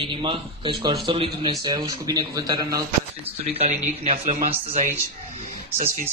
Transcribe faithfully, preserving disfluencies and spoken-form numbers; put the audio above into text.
Inima, căci cu ajutorul lui Dumnezeu și cu binecuvântarea înaltă a Sfințitului Calinic ne aflăm astăzi aici să sfințim.